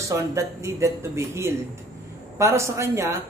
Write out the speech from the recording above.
That needed to be healed. Para sa kanya,